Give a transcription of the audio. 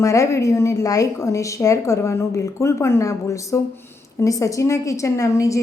મારા વિડીયોને લાઇક અને શેર કરવાનું બિલકુલ પણ ના ભૂલશો. અને સચિના કિચન નામની જે